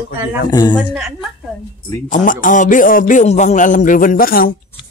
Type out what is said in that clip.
Lâm Vinh ảnh mất rồi. Ông biết ông Văn là Lâm Trường Vinh bắt không?